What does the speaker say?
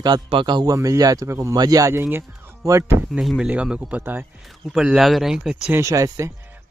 एक आध पका हुआ मिल जाए तो मेरे को मज़े आ जाएंगे, बट नहीं मिलेगा मेरे को पता है। ऊपर लग रहे हैं कच्चे हैं शायद से।